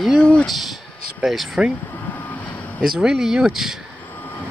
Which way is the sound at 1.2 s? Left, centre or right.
Centre.